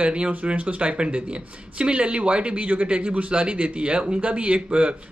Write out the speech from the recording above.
कर रही हैं और स्टूडेंट्स को स्टाइपेंड देती हैं। सिमिलरली YTB जो कि टर्की बुर्सलारी देती है, उनका भी एक